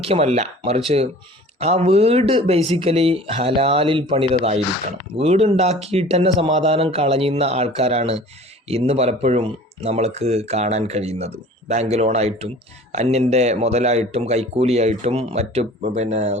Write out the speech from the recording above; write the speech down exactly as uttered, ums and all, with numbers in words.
മുഖ്യമല്ല, മറിച്ച് ആ വീട് ബേസിക്കലി ഹലാലിൽ പണിതതായിരിക്കണം. വീടുണ്ടാക്കിയിട്ട് തന്നെ സമാധാനം കളയുന്ന ആൾക്കാരാണ് ഇന്ന് പലപ്പോഴും നമ്മൾക്ക് കാണാൻ കഴിയുന്നത്. ബാങ്ക് ലോണായിട്ടും അന്യന്റെ മുതലായിട്ടും കൈക്കൂലിയായിട്ടും മറ്റ് പിന്നെ.